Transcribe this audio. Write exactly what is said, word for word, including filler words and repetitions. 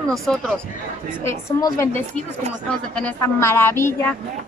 Nosotros eh, somos bendecidos como estados de tener esta maravilla.